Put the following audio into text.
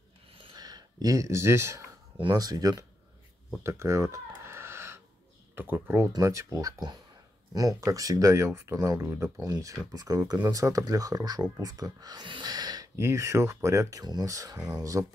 И здесь у нас идет вот такой провод на теплушку. Ну, как всегда, я устанавливаю дополнительный пусковой конденсатор для хорошего пуска. И все в порядке у нас.